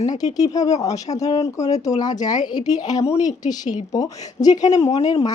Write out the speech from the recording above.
রান্নাকে কিভাবে অসাধারণ করে তোলা যায়, এটি এমন একটি শিল্প যেখানে মনের।